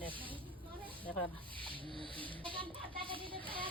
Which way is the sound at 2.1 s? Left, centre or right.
Centre.